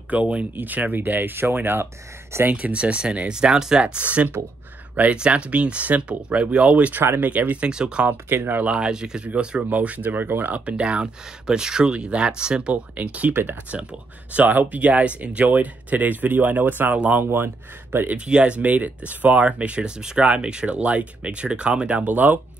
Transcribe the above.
Going each and every day, showing up, staying consistent. It's down to that simple, right? It's down to being simple, right? We always try to make everything so complicated in our lives because we go through emotions and we're going up and down, but it's truly that simple, and keep it that simple. So I hope you guys enjoyed today's video. I know it's not a long one, but if you guys made it this far, make sure to subscribe, make sure to like, make sure to comment down below.